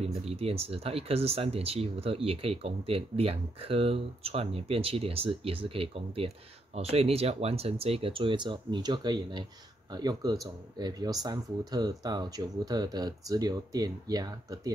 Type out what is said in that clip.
的锂电池，它一颗是3.7伏特也可以供电，两颗串联变7.4也是可以供电哦。所以你只要完成这个作业之后，你就可以呢，用各种比如3伏特到9伏特的直流电压的电。